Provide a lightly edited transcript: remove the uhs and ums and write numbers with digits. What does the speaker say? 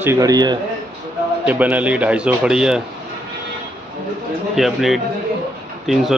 खड़ी है, ये बेनेली 250 खड़ी है, ये अपनी 300।